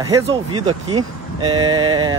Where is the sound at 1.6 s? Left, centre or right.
Centre.